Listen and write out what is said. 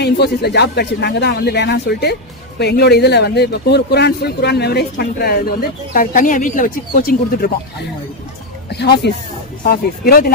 இன்ஃபோசிஸ்ல job கிடைச்சது. நாங்க தான் வந்து வேணாம்னு சொல்லிட்டு இப்போ எங்களோட இதுல வந்து இப்போ குரான் ஃபுல் குரான் மெமரைஸ் பண்றது வந்து தனியா வீட்டுல வச்சு கோச்சிங் கொடுத்துட்டு இருக்கோம். ஆஃபீஸ் 24.